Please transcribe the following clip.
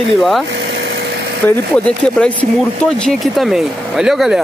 Ele lá, pra ele poder quebrar esse muro todinho aqui também. Valeu, galera?